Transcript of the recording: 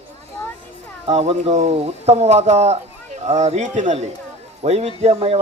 ಒಂದು ಉತ್ತಮವಾದ ರೀತಿಯಲ್ಲಿ ವೈವಿಧ್ಯಮಯ.